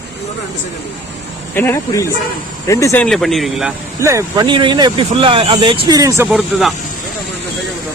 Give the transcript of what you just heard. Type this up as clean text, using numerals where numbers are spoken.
என்னென்ன புரியல. 2 செகண்ட்ல பண்ணிடுவீங்களா? இல்ல பண்ணிடுவீங்கன்னா எப்படி ஃபுல்லா அந்த எக்ஸ்பீரியன்ஸை பொறுத்து தான்.